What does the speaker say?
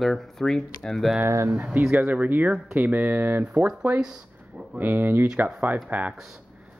Three, and then these guys over here came in fourth place, and you each got 5 packs.